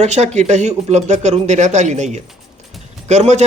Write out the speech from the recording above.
सुरक्षा किटही उपलब्ध करून देण्यात आली नाही आहेत. कर्मचारी.